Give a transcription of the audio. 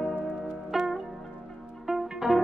(no speech)